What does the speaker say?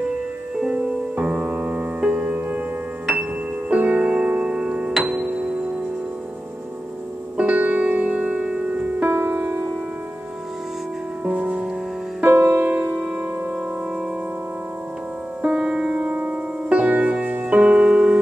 (no speech)